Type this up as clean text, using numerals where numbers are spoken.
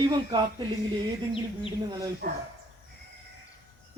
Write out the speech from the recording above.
ദൈവം കാത്തില്ലെങ്കിൽ ഏതെങ്കിലും വീടിന് നിലനിൽപ്പില്ല.